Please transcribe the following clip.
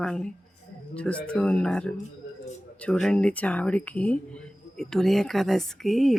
వాళ్ళని చూస్తూ ఉన్నారు. చూడండి, చావిడికి తొలి ఏకాదశికి.